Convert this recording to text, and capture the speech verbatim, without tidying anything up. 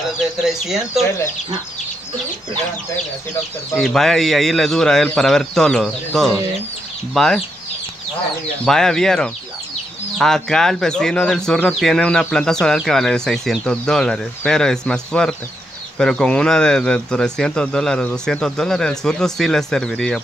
De trescientos. Tele. Gran tele, así lo observaba. Y vaya, y ahí le dura a él para ver todo, todo. Sí. Vaya. Vaya, vieron. Acá el vecino del sur no tiene una planta solar que vale seiscientos dólares, pero es más fuerte. Pero con una de, de trescientos dólares, doscientos dólares, el zurdo sí le serviría.